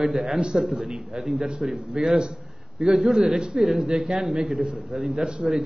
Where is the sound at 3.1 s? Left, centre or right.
Centre.